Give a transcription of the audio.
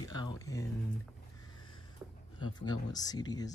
Out in, I forgot what city is.